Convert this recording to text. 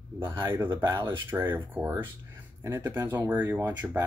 The height of the balustrade, of course, and it depends on where you want your